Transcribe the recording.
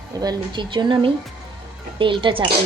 এবার লুচির জন্য আমি তেলটা চাপিয়ে।